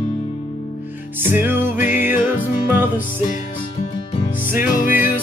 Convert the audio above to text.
Sylvia's mother says Sylvia's.